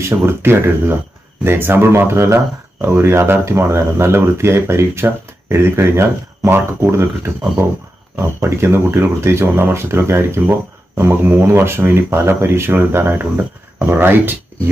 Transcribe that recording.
വൃത്തിയായിട്ട് എഴുതുക. ഇത് എക്സാമ്പിൾ മാത്രമല്ല, ഒരു യാഥാർത്ഥ്യമാണ് തന്നെ. നല്ല വൃത്തിയായി പരീക്ഷ എഴുതി കഴിഞ്ഞാൽ മാർക്ക് കൂടുതൽ കിട്ടും. അപ്പോൾ പഠിക്കുന്ന കുട്ടികൾ പ്രത്യേകിച്ച് ഒന്നാം വർഷത്തിലൊക്കെ ആയിരിക്കുമ്പോൾ നമുക്ക് 3 വർഷം ഇനി പല പരീക്ഷകൾ എഴുതാനായിട്ടുണ്ട്. അപ്പോൾ റൈറ്റ്.